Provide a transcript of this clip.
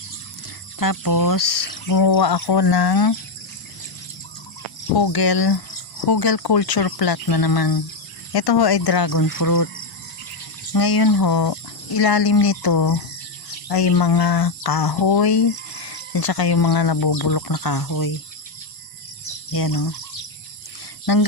Tapos, gumawa ako ng Hugelkultur plot na naman. Ito ho ay dragon fruit. Ngayon ho, ilalim nito ay mga kahoy at saka yung mga nabubulok na kahoy. Yan o.